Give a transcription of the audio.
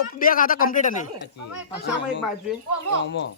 બે ખાતા કમ્પ્લીટ નહીં. શામાં એક બાજુ. ઓમો.